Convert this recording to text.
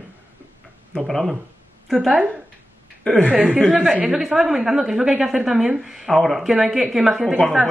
No paramos. Total. Pero es que es lo que estaba comentando, que es lo que hay que hacer también. Ahora. Que no hay que imagínate que estás.